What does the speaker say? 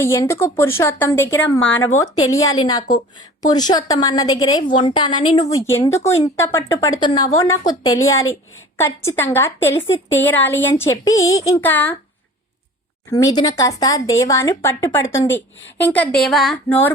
ఎందుకు పురుషోత్తం దగ్గర మానవో తెలియాలి నాకు. పురుషోత్తం అన్న దగ్గరే ఉంటానని నువ్వు ఎందుకు ఇంత పట్టుపడుతున్నావో నాకు తెలియాలి, ఖచ్చితంగా తెలిసి తీరాలి అని చెప్పి ఇంకా మిథున కాస్త దేవాను పట్టుపడుతుంది. ఇంకా దేవా నోరు.